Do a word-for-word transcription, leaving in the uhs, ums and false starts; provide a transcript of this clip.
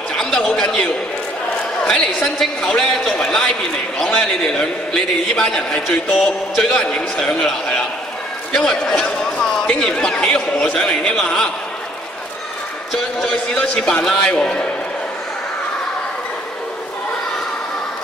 斬得好緊要。睇嚟新正頭咧，作為拉麵嚟講咧，你哋兩你哋呢班人係最多最多人影相㗎啦，係啦，因為竟然拔起河上嚟添啊嚇！再再試多次扮拉喎。